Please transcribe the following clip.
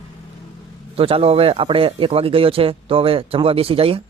તો ચાલો, હવે આપણે 1 વાગી ગયો છે, તો હવે જમવા બેસી જઈએ.